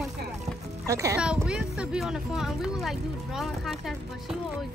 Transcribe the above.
Okay. So we used to be on the phone and we would like do drawing contests, but she would always